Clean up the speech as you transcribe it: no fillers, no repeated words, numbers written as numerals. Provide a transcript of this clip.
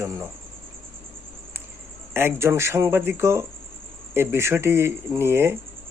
জন্য। একজন সাংবাদিকও এ বিষয়টি নিয়ে।